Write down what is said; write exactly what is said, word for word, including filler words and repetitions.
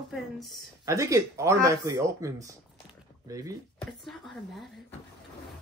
Opens. I think it automatically opens. Maybe? It's not automatic.